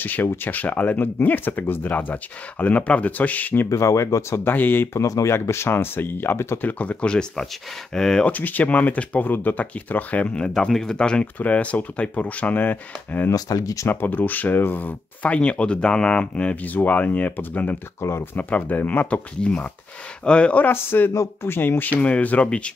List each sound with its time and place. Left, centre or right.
0.0 s speech: left
3.6 s speech: left
4.5 s speech: left
4.9 s speech: left
6.6 s speech: left; by 8.3 s centre
8.3 s speech: left; by 11.2 s centre
11.3 s speech: left
15.3 s speech: left
19.0 s speech: left
20.7 s speech: left
22.0 s speech: left